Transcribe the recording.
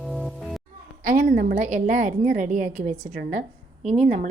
അങ്ങനെ നമ്മൾ എല്ലാം അരിഞ്ഞ് റെഡിയാക്കി വെച്ചിട്ടുണ്ട്. ഇനി നമ്മൾ